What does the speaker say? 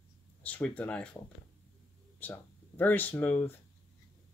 sweep the knife open. So, very smooth.